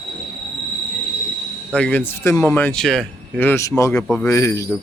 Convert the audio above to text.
Tak więc w tym momencie już mogę powiedzieć.